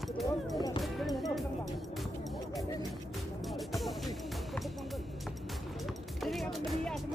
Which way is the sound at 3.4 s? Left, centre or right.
Centre.